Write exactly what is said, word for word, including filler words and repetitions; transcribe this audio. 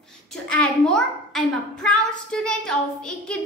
To add more, I'm a proud student of E K.